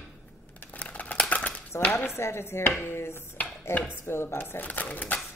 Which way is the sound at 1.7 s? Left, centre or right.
Left.